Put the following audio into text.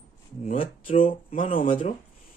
Nuestro manómetro.